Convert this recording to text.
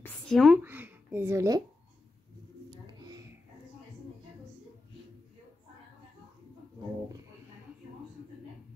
Désolée.